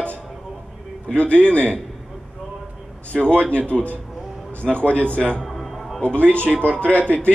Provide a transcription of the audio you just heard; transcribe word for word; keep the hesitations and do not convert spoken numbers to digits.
Людини сьогодні тут знаходяться обличчя і портрети тих.